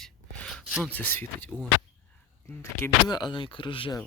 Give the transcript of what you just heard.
Сонце світить, о. Ну, таке біле, але як рожеве.